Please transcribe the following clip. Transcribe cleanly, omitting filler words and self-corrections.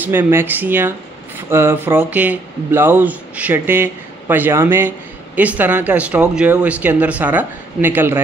इसमें मैक्सियाँ, फ्रॉकें, ब्लाउज़, शर्टें, पजामे, इस तरह का स्टॉक जो है वो इसके अंदर सारा निकल रहा है।